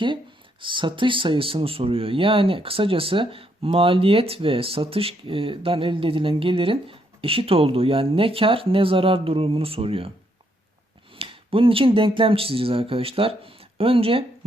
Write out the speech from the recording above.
Satış sayısını soruyor. Yani kısacası maliyet ve satıştan elde edilen gelirin eşit olduğu, yani ne kar ne zarar durumunu soruyor. Bunun için denklem çizeceğiz arkadaşlar. Önce